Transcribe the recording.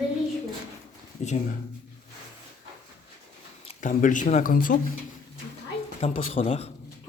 Byliśmy. Idziemy. Tam byliśmy na końcu? Tutaj? Tam po schodach.